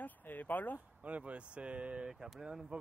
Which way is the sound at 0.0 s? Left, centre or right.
Left.